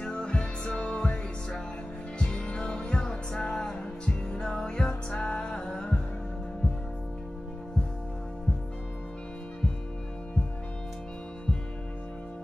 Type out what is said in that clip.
Your head's always right. You know your time, you know your time.